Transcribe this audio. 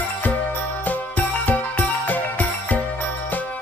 (no speech)